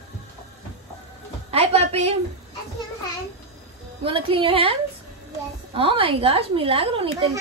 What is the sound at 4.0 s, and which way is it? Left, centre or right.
Speech, centre.